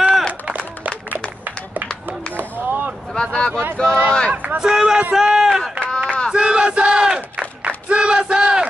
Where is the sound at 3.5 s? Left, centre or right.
Right.